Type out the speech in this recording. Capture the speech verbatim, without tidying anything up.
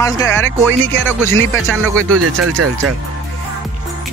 अरे कोई नहीं कह रहा, कुछ नहीं पहचान रहा कोई तुझे, चल चल चल।